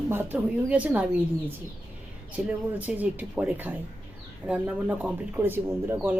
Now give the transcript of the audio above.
ভাতটা হয়েও গেছে, নামিয়ে দিয়েছি। ছেলে বলছে যে একটু পরে খাই। রান্না বান্না কমপ্লিট করেছি বন্ধুরা। গলা।